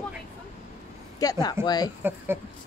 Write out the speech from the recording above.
Get that way.